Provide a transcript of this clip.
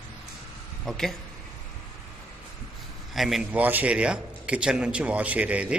Okay, I mean wash area, kitchen నుంచి wash area ఇది.